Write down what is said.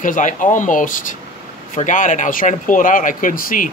Because I almost forgot it. And I was trying to pull it out and I couldn't see.